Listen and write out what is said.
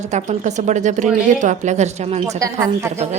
आपण कसं बळजबरीने देतो आपल्या घरच्या माणसाला खाऊन. तर बघा.